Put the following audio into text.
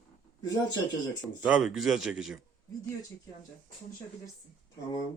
Güzel çekeceksiniz. Tabii güzel çekeceğim. Video çekiyor amca. Konuşabilirsin. Tamam.